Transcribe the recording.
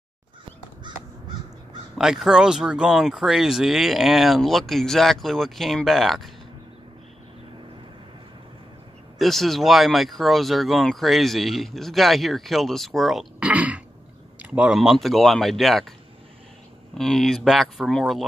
My crows were going crazy, and look exactly what came back. This is why my crows are going crazy. This guy here killed a squirrel about a month ago on my deck. He's back for more.